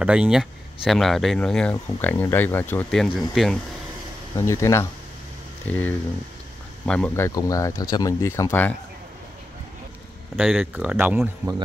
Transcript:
Ở đây nhé, xem là ở đây nó khung cảnh ở đây và chùa Tiên Dưỡng Tiên nó như thế nào. Thì mời mọi người cùng theo chân mình đi khám phá. Ở đây là cửa đóng này, mọi người.